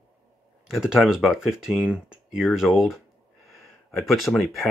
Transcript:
At the time I was about 15 years old. I put so many